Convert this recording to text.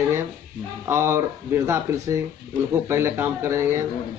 और वृद्धा पेंशन उनको पहले काम करेंगे।